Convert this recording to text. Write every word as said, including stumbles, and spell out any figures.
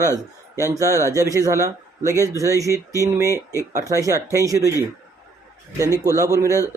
महाराज यांचा राज्याभिषेक झाला. लगेच दुसऱ्या दिवशी तीन मे एक अठराशे अठ्ठ्याऐंशी रोजी त्यांनी कोल्हापूर मिरज.